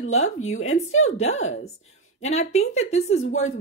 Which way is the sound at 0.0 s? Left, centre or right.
Left.